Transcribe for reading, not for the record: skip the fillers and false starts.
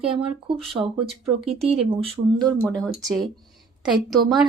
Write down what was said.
আমার খুব সহজ প্রকৃতির এবং সুন্দর মনে হচ্ছে, তাই তোমার।